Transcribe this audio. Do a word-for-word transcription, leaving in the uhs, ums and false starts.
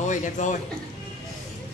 Rồi, đẹp rồi.